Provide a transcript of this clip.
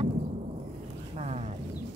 Mari.